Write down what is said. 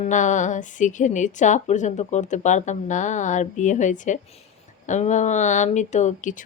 শিখিনি, চা পর্যন্ত করতে পারতাম না। আর বিয়ে হয়েছে, আমি তো কিছু।